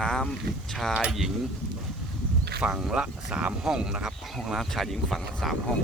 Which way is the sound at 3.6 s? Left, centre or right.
Centre.